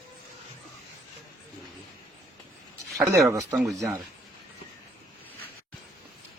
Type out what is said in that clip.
সাইকেলের অবস্থান গইজ্জে আঁরে।